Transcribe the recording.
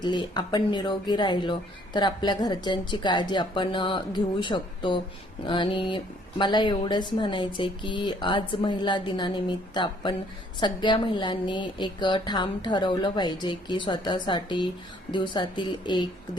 आपण निरोगी राहिलो तर आपल्या घरच्यांची काळजी आपण घेऊ शकतो. आणि मला एवढंच म्हणायचं की आज महिला दिनानिमित्त आपण सगळ्या महिलांनी एक ठाम ठरवलं पाहिजे की स्वतःसाठी दिवसातील एक